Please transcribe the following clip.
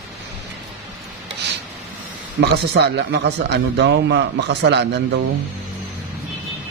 Makasasala, ano daw, makasalanan daw.